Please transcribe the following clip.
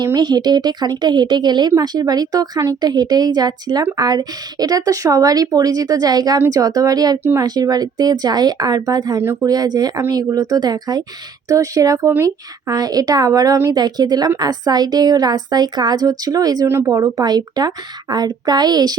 নেমে হেঁটে হেঁটে খানিকটা হেঁটে গেলেই মাসির বাড়ি, তো খানিকটা হেঁটেই যাচ্ছিলাম। আর এটা তো সবারই পরিচিত জায়গা, আমি যতবারই আর কি মাসির বাড়িতে যাই আর বা ধান্যকুড়িয়া যাই আমি এগুলো তো দেখাই, তো সেরকমই এটা আবারও আমি দেখিয়ে দিলাম। আর সাইডে রাস্তায় কাজ হচ্ছিলো, এই জন্য বড় পাইপটা আর প্রায় এসে।